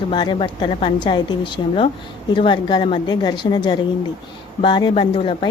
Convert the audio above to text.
భార్యాభర్తల పంచాయతీ విషయంలో ఇరు వర్గాల మధ్య ఘర్షణ జరిగింది. భార్య బంధువులపై.